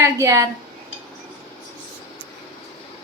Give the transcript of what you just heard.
11.